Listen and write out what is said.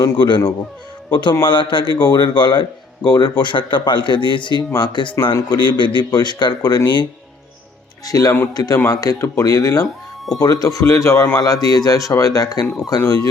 গুলে নেবো। প্রথম মালাটাকে গৌরের গলায়, গৌরের পোশাকটা পাল্টে দিয়েছি। মাকে স্নান করিয়ে বেদি পরিষ্কার করে নিয়ে শিলামূর্তিতে মাকে একটু পরিয়ে দিলাম। ওপরে তো ফুলের জবার মালা দিয়ে যায়, সবাই দেখেন ওখানে ওই।